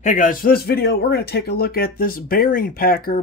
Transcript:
Hey guys, for this video, we're going to take a look at this bearing packer